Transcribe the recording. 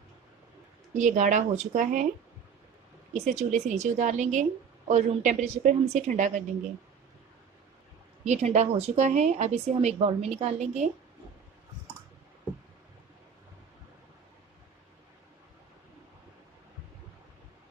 ये गाढ़ा हो चुका है। इसे चूल्हे से नीचे उतार लेंगे और रूम टेम्परेचर पर हम इसे ठंडा कर लेंगे। ये ठंडा हो चुका है। अब इसे हम एक बाउल में निकाल लेंगे।